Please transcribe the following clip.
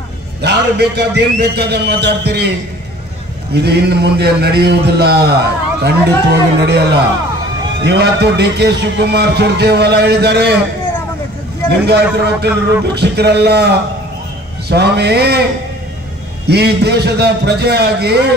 ಯಾರು ಬೇಕಾದ ಏನ್ ಬೇಕಾದ ಮಾತಾಡ್ತೀರಿ. ಇದು ಇನ್ನು ಮುಂದೆ ನಡೆಯುವುದಿಲ್ಲ, ಖಂಡಿತವಾಗಿ ನಡೆಯಲ್ಲ. ಇವತ್ತು DK Shivakumar Surjewala ಹೇಳಿದ್ದಾರೆ, ಲಿಂಗಾಯತರ ಒಕ್ಕಲರು ಭಿಕ್ಷುಕರಲ್ಲ ಸ್ವಾಮಿ, ಈ ದೇಶದ ಪ್ರಜೆಯಾಗಿ.